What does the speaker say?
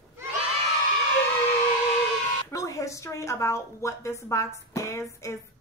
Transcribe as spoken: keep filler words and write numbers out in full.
Real history about what this box is is.